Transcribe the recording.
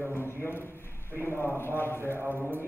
Lungim prima marți a lunii.